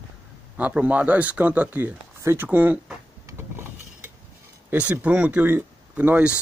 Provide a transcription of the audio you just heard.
Aprumado, olha esse canto aqui, feito com esse prumo que nós